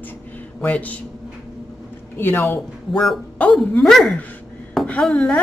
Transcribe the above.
Which, you know, we're, oh, Murph, hello.